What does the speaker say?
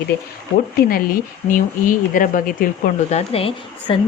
ಒಟ್ಟಿನಲ್ಲಿ ನೀವು ಇದರ ಬಗ್ಗೆ ತಿಳ್ಕೊಂಡುದಾದರೆ.